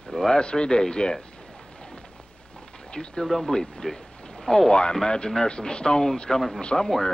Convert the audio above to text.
For the last 3 days, yes. But you still don't believe me, do you? Oh, I imagine there's some stones coming from somewhere.